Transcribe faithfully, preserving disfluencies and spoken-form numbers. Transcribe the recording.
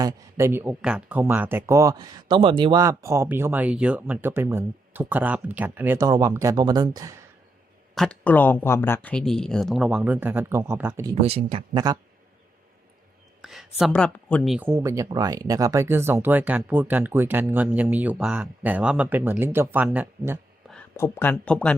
ได้มีโอกาสเข้ามา แต่ก็ต้องแบบนี้ว่าพอมีเข้ามาเยอะมันก็เป็นเหมือนทุกขลาภเหมือนกัน อันนี้ต้องระวังกันเพราะมันต้อง คัดกรองความรักให้ดีเออต้องระวังเรื่องการคัดกรองความรักให้ดีด้วยเช่นกันนะครับ สำหรับคนมีคู่เป็นอย่างไรนะครับไปขึ้นสองถ้วยการพูดกันคุยกันเงินมันยังมีอยู่บ้าง แต่ว่ามันเป็นเหมือนลิ้นกับฟันนะนะ พบกันพบกัน